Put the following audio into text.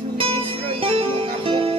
Ministro,